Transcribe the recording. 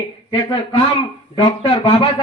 त्याचं काम डॉक्टर बाबासाहेब.